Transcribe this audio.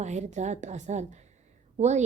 बाहेर जात असाल व.